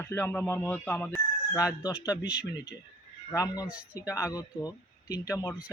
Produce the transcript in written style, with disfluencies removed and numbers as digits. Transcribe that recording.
আসলে আমরা মর্মাহত। আমাদের রাত 10টা 20 মিনিটে রামগঞ্জ থেকে আগত তিনটা মোটরসাইকেল।